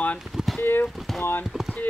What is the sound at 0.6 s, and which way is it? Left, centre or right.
Speech, left.